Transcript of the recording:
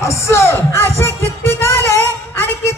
असं. असे किती आले आणि.